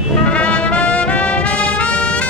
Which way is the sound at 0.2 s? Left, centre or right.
Left.